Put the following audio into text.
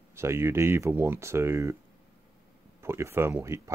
So you'd either want to put your thermal heat